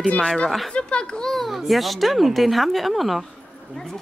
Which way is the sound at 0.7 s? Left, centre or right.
Centre.